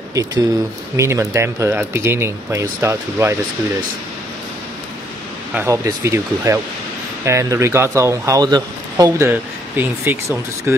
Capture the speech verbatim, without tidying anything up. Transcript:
It to minimum damper at beginning when you start to ride the scooters. I hope this video could help. And regards on how the holder being fixed on the scooter.